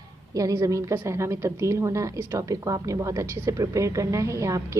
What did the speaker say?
यानी ज़मीन का सहरा में तब्दील होना। इस टॉपिक को आपने बहुत अच्छे से प्रिपेयर करना है। ये आपके।